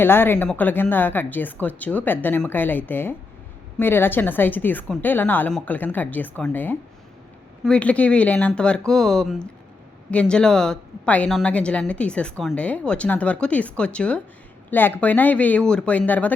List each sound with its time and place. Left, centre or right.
0.0 s a woman's voice: centre